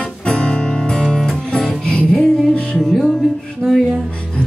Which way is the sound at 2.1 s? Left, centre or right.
Centre.